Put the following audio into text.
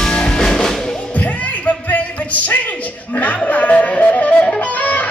Oh, baby, baby, change my mind.